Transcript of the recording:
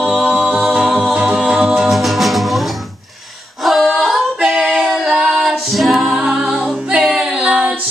Oh, bella ciao, bella.